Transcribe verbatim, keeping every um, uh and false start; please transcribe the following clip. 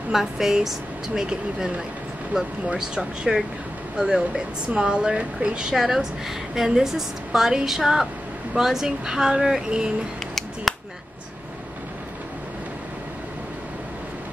My face to make it even like look more structured, a little bit smaller, create shadows. And this is Body Shop bronzing powder in Deep Matte.